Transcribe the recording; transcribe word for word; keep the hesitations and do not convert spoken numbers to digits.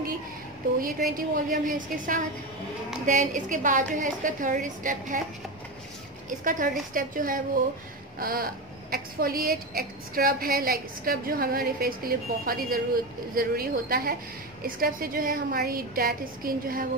तो ये twenty volume है इसके साथ। Then इसके बाद जो है इसका थर्ड स्टेप है, इसका थर्ड स्टेप जो है वो एक्सफोलिएट स्क्रब है। लाइक स्क्रब जो हमारे फेस के लिए बहुत ही ज़रूर ज़रूरी होता है। स्क्रब से जो है हमारी डेड स्किन जो है वो।